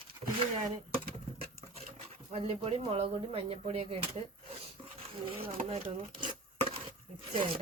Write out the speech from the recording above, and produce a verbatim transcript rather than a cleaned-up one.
ഇത് ഞാൻ മല്ലിപ്പൊടി, മുളക് പൊടി, മഞ്ഞപ്പൊടിയൊക്കെ ഇട്ട് ഇത് നന്നായിട്ടൊന്ന് മിക്സ് ചെയ്യട്ടെ.